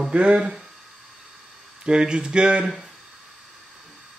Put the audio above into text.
Good. Gauge is good.